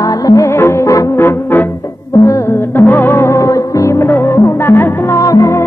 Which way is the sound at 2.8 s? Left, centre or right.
Left.